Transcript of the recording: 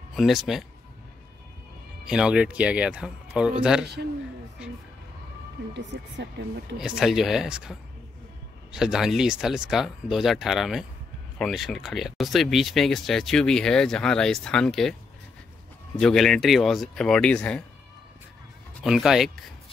19 में इनॉग्रेट किया गया था। और उधर 26 सितंबर स्थल जो है इसका श्रद्धांजलि स्थल, इसका 2018 में फाउंडेशन रखा गया। दोस्तों, बीच में एक स्टैचू भी है जहां राजस्थान के जो गैलेंट्री अवॉर्डीज़ हैं उनका एक।